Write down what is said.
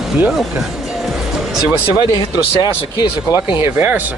Não, cara. Se você vai de retrocesso aqui, você coloca em reverso.